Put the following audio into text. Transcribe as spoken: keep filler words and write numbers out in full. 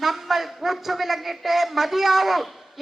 നമ്മൾ കൂച്ചുവിലങ്ങിട്ടേ മതിയാവൂ.